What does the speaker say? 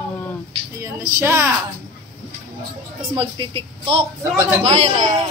Ayan na siya. Tapos magti-TikTok. Viral.